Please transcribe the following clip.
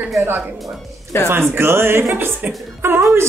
You're good, I'll give you one. Yeah. If I'm good, I'm always